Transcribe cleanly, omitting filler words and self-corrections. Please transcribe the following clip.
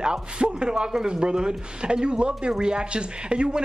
Fullmetal Alchemist Brotherhood, and you love their reactions, and you went